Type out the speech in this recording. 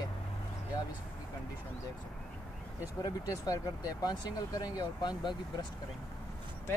ये आप इसकी कंडीशन देख सकते हैं। इस पर अभी टेस्ट फायर करते हैं, 5 सिंगल करेंगे और 5 बाकी ब्रस्ट करेंगे।